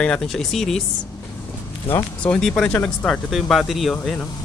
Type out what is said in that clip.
Try natin siya i-series, no? So hindi pa rin siya nag-start. Ito yung battery, oh. Ayan, oh.